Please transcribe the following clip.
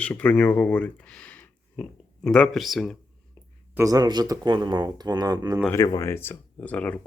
Що про нього говорять. Да, Персюня? То зараз вже такого нема, от вона не нагрівається. Зараз руку.